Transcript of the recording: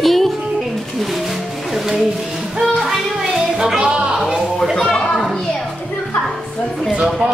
Lady. Oh, I know it is. Oh, it's a box. It's a box. It's a box.